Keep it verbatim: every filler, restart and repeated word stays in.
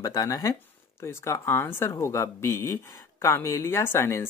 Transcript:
बताना है। तो इसका आंसर होगा B, camellia sinensis.